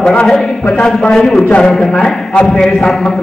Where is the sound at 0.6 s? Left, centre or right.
Centre.